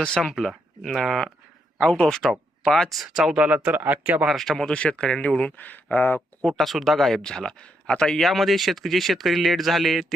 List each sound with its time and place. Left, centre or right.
0.0 s speech: centre
0.3 s speech: centre
3.2 s speech: centre
3.4 s speech: right
4.4 s speech: centre
4.7 s speech: centre
5.5 s speech: left
6.5 s speech: centre
8.2 s speech: centre